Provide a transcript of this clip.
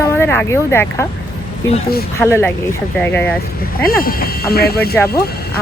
আমাদের আগেও দেখা, কিন্তু ভালো লাগে এইসব জায়গায় আসতে, তাই না? আমরা এবার যাব।